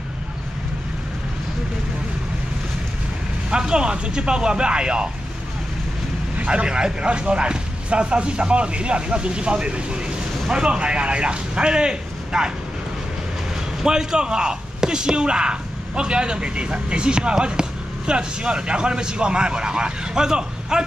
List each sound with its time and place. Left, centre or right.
3.4 s speech: right
6.4 s speech: right
13.8 s speech: centre